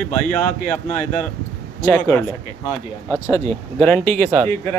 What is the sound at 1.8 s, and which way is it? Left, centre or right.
Speech, centre.